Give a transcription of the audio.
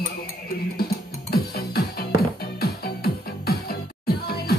(no speech)